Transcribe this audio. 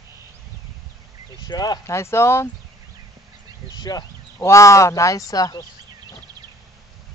Good shot. Nice on. Good shot. 와, nice.